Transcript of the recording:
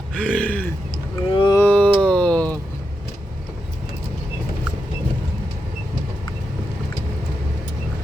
Oh.